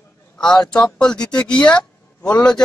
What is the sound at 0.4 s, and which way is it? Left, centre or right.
Speech, centre.